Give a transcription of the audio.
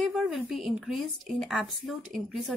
Will be increased in absolute increase or